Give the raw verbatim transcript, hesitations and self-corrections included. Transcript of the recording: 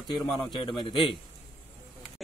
తీర్మానం చేయడమైనది.